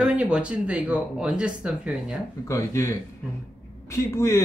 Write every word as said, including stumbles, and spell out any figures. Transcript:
표현이 멋진데 이거 언제 쓰던 표현이야? 그러니까 이게 음. 피부에.